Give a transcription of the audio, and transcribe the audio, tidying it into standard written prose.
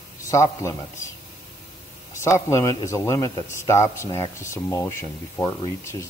Soft limits. A soft limit is a limit that stops an axis of motion before it reaches